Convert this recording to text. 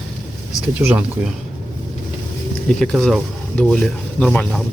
З катюжанкою. Як я казав, доволі нормальна.